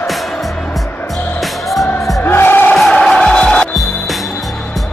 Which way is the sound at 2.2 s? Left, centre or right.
Left.